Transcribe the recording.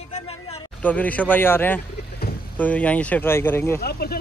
तो अभी ऋषभ भाई आ रहे हैं तो यहीं से ट्राई करेंगे।